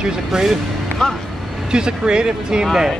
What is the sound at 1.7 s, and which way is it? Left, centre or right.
Speech, right.